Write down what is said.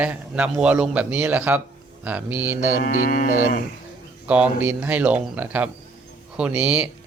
นำวัวลงแบบนี้แหละครับมีเนินดินเนิน กองดินให้ลงนะครับ คู่นี้